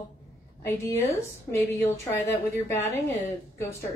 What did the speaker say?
Ideas. Maybe you'll try that with your batting and go start.